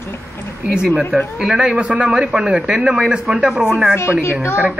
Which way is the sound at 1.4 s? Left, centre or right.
Centre.